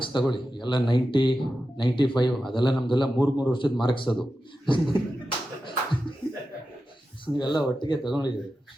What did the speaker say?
ತಗೊಳ್ಳಿ ಎಲ್ಲ 90, 95 ಅದೆಲ್ಲ ನಮ್ಮದೆಲ್ಲ 3-3 ವರ್ಷದ ಮಾರ್ಕ್ಸ್ ಅದು. ನೀವೆಲ್ಲ ಒಟ್ಟಿಗೆ ತಗೊಂಡಿದ್ದೀರಿ.